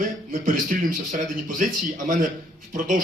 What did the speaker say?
Ми перестрілюємося всередині позиції, а мене впродовж.